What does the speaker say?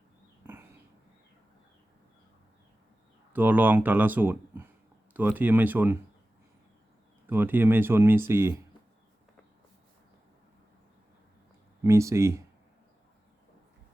ตัวรองแต่ละสูตร ตัวที่ไม่ชน ตัวที่ไม่ชนมีสี่ มีสี่